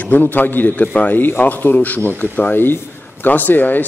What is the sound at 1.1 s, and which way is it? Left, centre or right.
A man's voice, left.